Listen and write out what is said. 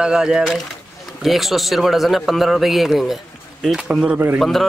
आ जाएगा। ये 180 रुपये डजन है, 15 रुपये की एक रिंग है। एक 15 रुपये की 15।